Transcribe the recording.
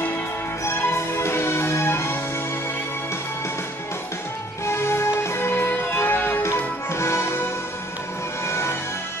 (no speech)